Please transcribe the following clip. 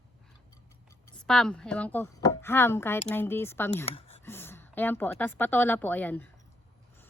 Spam, ewan ko. Ham, kahit na hindi spam yun. Ayan po. Tapos patola po, ayan.